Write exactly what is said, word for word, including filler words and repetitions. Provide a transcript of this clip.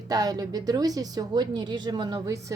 Вітаю, любі друзі! Сьогодні ріжемо новий.